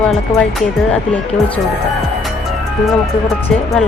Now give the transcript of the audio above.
സവാളൊക്കെ വഴറ്റിയത് അതിലേക്ക് ഒഴിച്ചു കൊടുക്കാം. ഇനി നമുക്ക് കുറച്ച് വെള്ളം.